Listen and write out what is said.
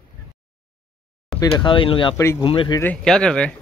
पे रखा हुआ है, इन लोग यहाँ पर ही घूम रहे फिर रहे, क्या कर रहे हैं?